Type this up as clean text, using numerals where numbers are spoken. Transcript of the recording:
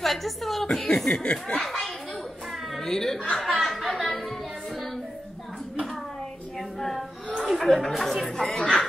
Like just a little piece. That's how you do it. You eat it?